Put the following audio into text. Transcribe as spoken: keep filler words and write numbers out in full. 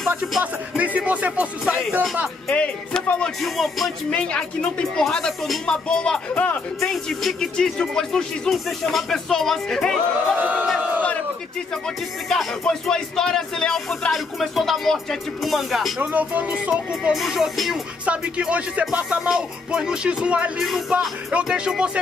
Bate passa, nem se você fosse o Saitama. Ei, você falou de One Punch Man, aqui não tem porrada, tô numa boa. Ah, tem de fictício, pois no X um cê chama pessoas. Ei, pode vir nessa história fictícia, vou te explicar, pois sua história, se ele é ao contrário, começou da morte, é tipo um mangá. Eu não vou no soco, vou no joguinho. Sabe que hoje cê passa mal, pois no X um ali no bar eu deixo você.